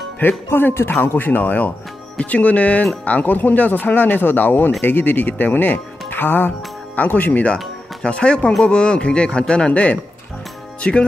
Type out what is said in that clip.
100% 다 암컷이 나와요. 이 친구는 암컷 혼자서 산란해서 나온 애기들이기 때문에 다 암컷입니다. 자, 사육 방법은 굉장히 간단한데 지금